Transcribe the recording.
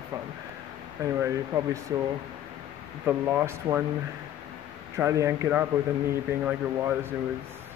Fun. Anyway, you probably saw the last one, try the yank it up with a knee being like it was. It was.